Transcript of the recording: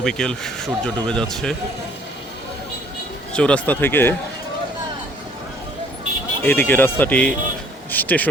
বিকেল, সূর্য ডুবে যাচ্ছে। চৌরাস্তা থেকে এদিকে রাস্তাটি স্টেশন।